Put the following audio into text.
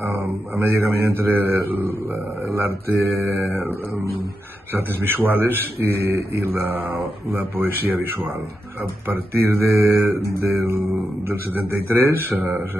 A medio camino entre el arte, las artes visuales y la poesía visual. A partir del 73,